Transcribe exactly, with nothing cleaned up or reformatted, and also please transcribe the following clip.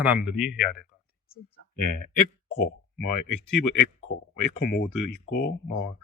사람들이 해야 될 것 같아요. 진짜. 예, 에코, 뭐 active eco, eco mode 있고 뭐.